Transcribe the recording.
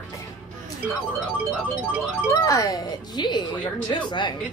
Power up level 1. What? Jeez, I'm just saying.